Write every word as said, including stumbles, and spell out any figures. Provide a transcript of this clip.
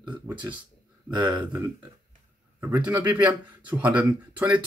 which is the, the original B P M, to hundred twenty-two.